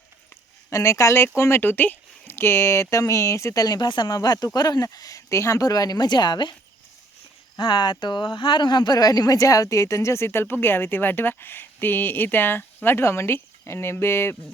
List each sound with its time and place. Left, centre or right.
0.7 s speech: left
7.7 s speech: left